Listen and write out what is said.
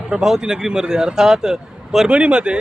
प्रभावती नगरीमध्ये अर्थात परभणीमध्ये.